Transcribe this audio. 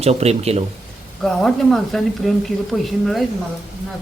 तुमच्यावर प्रेम केलं हो? गावातल्या माणसांनी प्रेम केलं, पैसे मिळायचे मला.